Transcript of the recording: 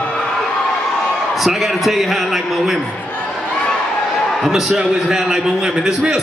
So I gotta tell you how I like my women. I'm gonna share with you how I like my women. It's real.